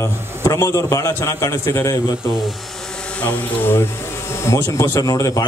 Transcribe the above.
ಪ್ರಮೋದ್ ಅವ್ರು ಬಹಳ ಚೆನ್ನಾಗಿ ಕಾಣಿಸ್ತಿದ್ದಾರೆ ಇವತ್ತು. ಆ ಒಂದು ಮೋಷನ್ ಪೋಸ್ಟರ್ ನೋಡಿದೆ, ಬಹಳ.